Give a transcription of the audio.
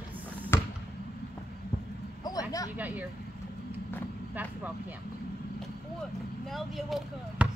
Oh, wait, no. You got your basketball camp. What? Now the Awoke comes.